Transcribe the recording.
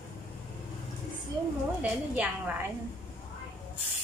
Xíu muối để nó dằn lại.